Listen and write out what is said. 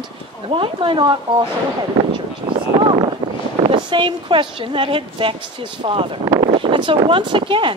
Why am I not also head of the Church of Scotland? The same question that had vexed his father. And so once again,